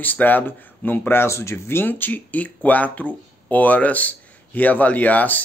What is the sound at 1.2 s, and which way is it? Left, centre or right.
Speech, left.